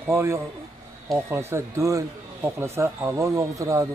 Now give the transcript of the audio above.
Qor, xohlasa do'l, xohlasa olov yog'diradi.